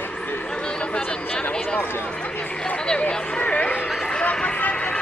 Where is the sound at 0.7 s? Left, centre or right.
Left.